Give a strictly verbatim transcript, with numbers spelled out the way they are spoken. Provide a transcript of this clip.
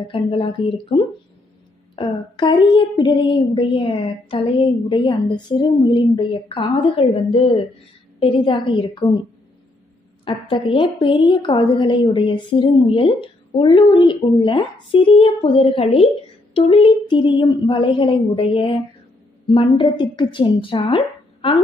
கண்களாக இருக்கும். கரிய பிடரியை உடைய தலையை உடைய அந்த சிறு முயலினுடைய காதுகள் வந்து பெரிதாக இருக்கும். அத்தகைய பெரிய காதுகளை உடைய சிறு முயல் உள்ளூரில் உள்ள சிறிய புதர்களில் துள்ளி திரியும் வலைகளை உடைய மன்றத்திற்கு சென்றால்.